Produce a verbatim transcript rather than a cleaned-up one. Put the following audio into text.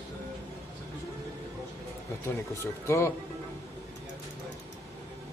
εκατόν είκοσι οκτώ.